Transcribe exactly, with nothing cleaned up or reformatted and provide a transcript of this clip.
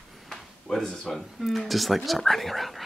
What is this one? Mm. Just like stop running around.